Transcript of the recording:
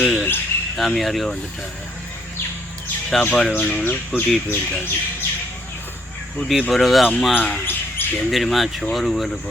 சாமியாருங்க வந்துட்டாங்க, சாப்பாடு வேணும்னு கூட்டிகிட்டு போயிருக்காங்க. கூட்டிகிட்டு போகிறது அம்மா எந்திரிமா சோறு.